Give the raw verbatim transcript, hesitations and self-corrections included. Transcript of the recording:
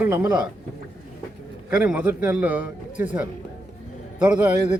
నమ్మలా, కానీ మొదటి నెలలో ఇచ్చేశారు. తర్వాత ఏదైతే.